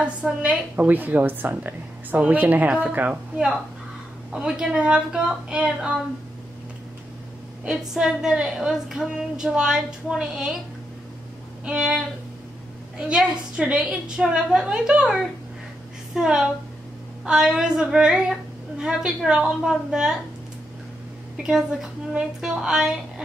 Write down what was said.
Sunday. A week ago Sunday. So a week and a half ago. Yeah. A week and a half ago. And it said that it was coming July 28th. And yesterday it showed up at my door. So I was a very happy girl about that, because a couple nights ago I